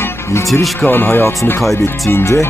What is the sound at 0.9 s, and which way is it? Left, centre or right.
Speech, left.